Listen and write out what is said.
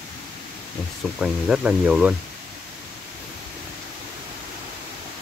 Đây, xung quanh rất là nhiều luôn.